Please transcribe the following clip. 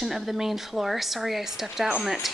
Of the main floor. Sorry I stepped out on that.